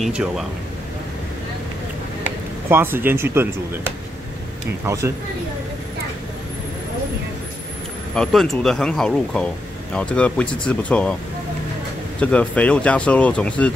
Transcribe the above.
米酒吧，花时间去炖煮的，好吃。炖煮的很好入口，然后这个不吃吃不错哦。这个肥肉加瘦肉总是。